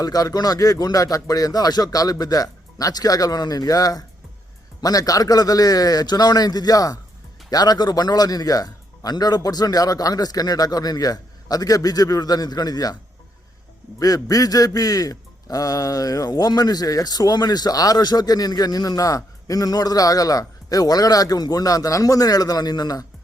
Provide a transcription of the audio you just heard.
ಅಲ್ಲಿ ಕರ್ಕೊಂಡೋಗಿ ಗೂಂಡಾ ಹಾಕ್ಬೇಡಿ ಅಂತ ಅಶೋಕ್ ಕಾಲಿಗೆ ಬಿದ್ದೆ. ನಾಚಿಕೆ ಆಗಲ್ವ ನಿನಗೆ? ಮೊನ್ನೆ ಕಾರ್ಕಳದಲ್ಲಿ ಚುನಾವಣೆ ನಿಂತಿದ್ಯಾ? ಯಾರು ಹಾಕೋರು ಬಂಡವಾಳ ನಿನಗೆ? 100% ಯಾರೋ ಕಾಂಗ್ರೆಸ್ ಕ್ಯಾಂಡಿಡೇಟ್ ಹಾಕೋರು ನಿನಗೆ. ಅದಕ್ಕೆ ಬಿಜೆಪಿ ವಿರುದ್ಧ ನಿಂತ್ಕೊಂಡಿದ್ಯಾ? BJP home minister, ex home minister R ಅಶೋಕೆ ನಿನಗೆ ನಿನ್ನನ್ನು ನೋಡಿದ್ರೆ ಆಗಲ್ಲ. ಏ, ಒಳಗಡೆ ಹಾಕಿ ಒಂದು ಗುಂಡ ಅಂತ ನನ್ನ ಮುಂದೆ ಹೇಳ್ದಲ್ಲ ನಿನ್ನನ್ನು.